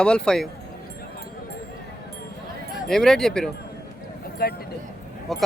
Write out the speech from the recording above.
55. ఏం రేట్ చెప్పారు?